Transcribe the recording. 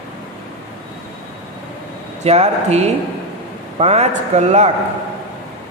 4થી 5 કલાક.